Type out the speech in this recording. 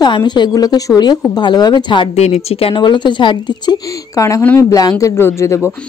তো আমি সেগুলোকে সরিয়ে খুব ভালোভাবে ঝাড় দিয়ে নিচ্ছি। কেন বলো তো ঝাড় দিচ্ছি? কারণ এখন আমি ব্ল্যাঙ্কেট রোদ্রে দেবো।